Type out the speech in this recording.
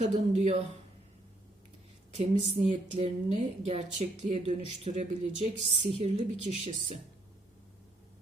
Kadın diyor. Temiz niyetlerini gerçekliğe dönüştürebilecek sihirli bir kişisin.